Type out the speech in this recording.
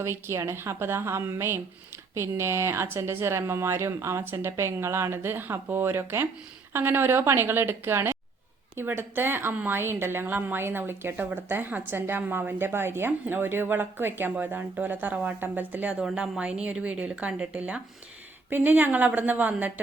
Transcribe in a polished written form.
വെക്കുകയാണ്. അപ്പോൾ അതാ അമ്മയും പിന്നെ അച്ഛന്റെ ചെറിയമ്മമാരും അച്ഛന്റെ പെങ്ങളാണിത്. അപ്പോൾ ഓരോക്കെ അങ്ങനെ ഓരോ പണികൾ എടുക്കുകയാണ്. ഇവിടുത്തെ അമ്മായി ഉണ്ടല്ലോ, ഞങ്ങൾ അമ്മായി എന്നാ വിളിക്കുക കേട്ടോ. ഇവിടുത്തെ അച്ഛന്റെ അമ്മാവന്റെ ഭാര്യ ഒരു വിളക്ക് വെക്കാൻ പോയതാണ് കേട്ടോ, ഓലെ തറവാട്ടമ്പലത്തിൽ. അതുകൊണ്ട് അമ്മായിനെ ഈ ഒരു വീഡിയോയിൽ കണ്ടിട്ടില്ല. പിന്നെ ഞങ്ങൾ അവിടെ നിന്ന് വന്നിട്ട്.